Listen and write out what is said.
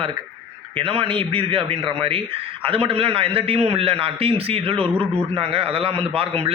இருக்குது. என்னம்மா நீ இப்படி இருக்கு அப்படின்ற மாதிரி. அது மட்டும் இல்லை, நான் எந்த டீமும் இல்லை, நான் டீம் சி சொல்லி ஒரு உருட்டு உருட்டுனாங்க. அதெல்லாம் வந்து பார்க்க முடியல.